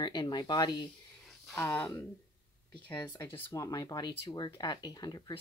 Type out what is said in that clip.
In my body, because I just want my body to work at 100%.